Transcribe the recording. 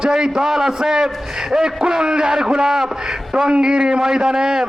যেই দল আছে, এই কুলাঙ্গার গুলাব টঙ্গীর ময়দানে।